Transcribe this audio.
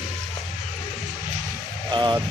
At